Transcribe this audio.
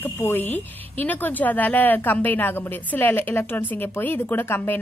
போய் இன்னும் கொஞ்சம் அதால கம்பைன் ஆக முடியும். சில எலக்ட்ரான்ஸ் இங்க போய் இது கூட கம்பைன்.